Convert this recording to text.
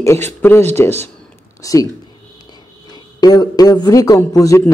Expressed as, see, every composite.